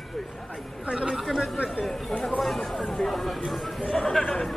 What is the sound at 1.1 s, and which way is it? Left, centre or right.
Chatter, centre.